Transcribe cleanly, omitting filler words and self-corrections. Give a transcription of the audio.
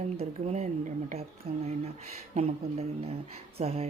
దుర్గమునే నమ్మకమైన నమ్మకం తగిన సహాయ.